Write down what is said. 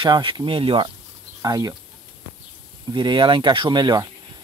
Acho que melhor. Aí, ó. Virei, ela encaixou melhor.